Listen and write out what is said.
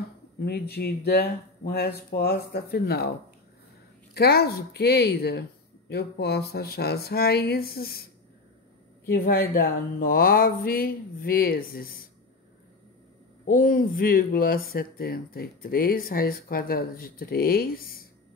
Medida, uma resposta final. Caso queira, eu posso achar as raízes, que vai dar 9 vezes 1,73, raiz quadrada de 3.